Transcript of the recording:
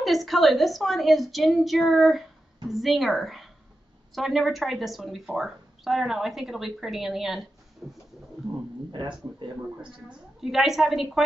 This color, this one is Ginger Zinger. So I've never tried this one before. So I don't know. I think it'll be pretty in the end. I'd ask them if they have more questions. Do you guys have any questions?